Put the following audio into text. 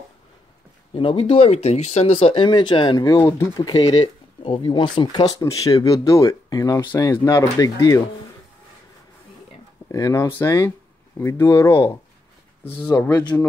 You know, we do everything. You send us an image and we'll duplicate it. Or if you want some custom shit, we'll do it. You know what I'm saying? It's not a big deal. You know what I'm saying? We do it all. This is original.